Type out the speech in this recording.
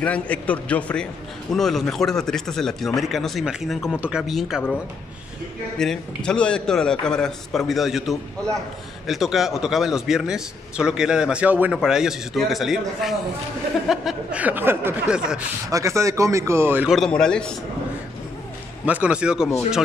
Gran Héctor Joffre, uno de los mejores bateristas de Latinoamérica. No se imaginan cómo toca bien cabrón. Miren, saluda a Héctor a la cámara para un video de YouTube. Hola. Él toca o tocaba en los viernes, solo que era demasiado bueno para ellos y se tuvo que salir. Acá está de cómico el Gordo Morales, más conocido como Chon.